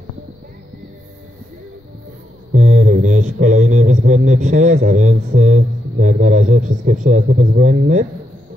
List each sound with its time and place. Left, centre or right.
2.5 s a man's voice: right